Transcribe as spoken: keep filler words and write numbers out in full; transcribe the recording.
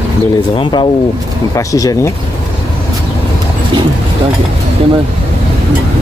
Beleza, vamos para o para a tigelinha. Tá aqui. Tem mais.